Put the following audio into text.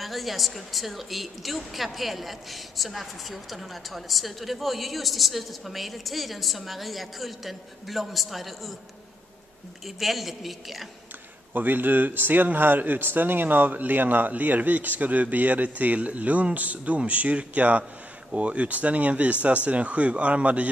Maria-skulptur i dopkapellet som är från 1400-talets slut. Och det var ju just i slutet på medeltiden som Mariakulten blomstrade upp väldigt mycket. Och vill du se den här utställningen av Lena Lervik ska du bege dig till Lunds domkyrka, och utställningen visas i den sjuarmade.